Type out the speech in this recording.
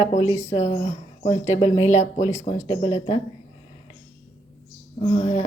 Police constable, મહિલા police constable હતા.